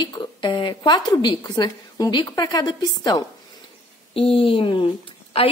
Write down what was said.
Quatro bicos, né? Um bico para cada pistão. E aí